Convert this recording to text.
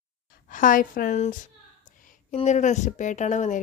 Hi friends, ഇന്നൊരു recipe ആയിട്ടാണ് വന്നിരിക്കുന്നത്.